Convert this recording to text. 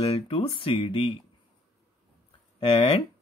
To CD and.